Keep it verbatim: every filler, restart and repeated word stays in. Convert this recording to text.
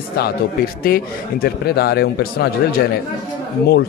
Stato per te interpretare un personaggio del genere molto